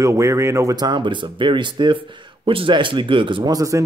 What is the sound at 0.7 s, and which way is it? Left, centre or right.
Speech, right.